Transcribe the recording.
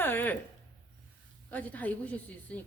까지 다 입으실 수 있으니까.